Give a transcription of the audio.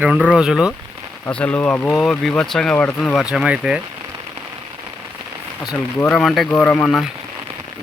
2 రోజులు అసలు అబో బీభత్సంగా పడుతుంది వర్షం అయితే. అసలు ఘోరం అంటే ఘోరం అన్న.